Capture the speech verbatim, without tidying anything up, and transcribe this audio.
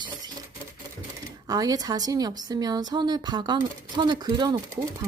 아예 자신이 없으면 선을 박아, 선을 그려놓고.